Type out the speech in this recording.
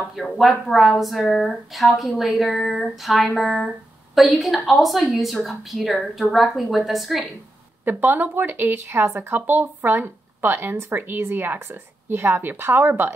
Your web browser, calculator, timer, but you can also use your computer directly with the screen. The BundleBoard H has a couple front buttons for easy access. You have your power button.